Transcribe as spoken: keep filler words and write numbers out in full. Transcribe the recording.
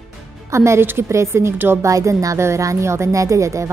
Američki predsednik Joe Biden naveo je ranije ove nedelje da je